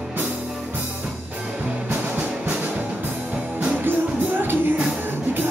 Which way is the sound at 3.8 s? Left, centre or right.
Right.